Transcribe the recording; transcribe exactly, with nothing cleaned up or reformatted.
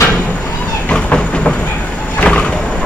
(no speech)